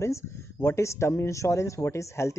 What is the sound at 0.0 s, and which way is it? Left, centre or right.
Speech, left.